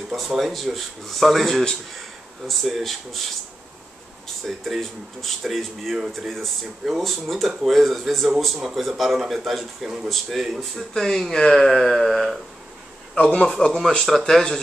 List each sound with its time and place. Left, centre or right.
0.4 s speech: centre
4.5 s speech: centre
13.1 s speech: left
13.6 s speech: centre